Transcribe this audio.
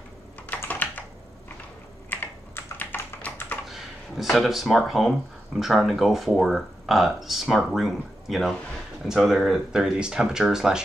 Instead of smart home, I'm trying to go for smart room, you know? And so there are these temperature slash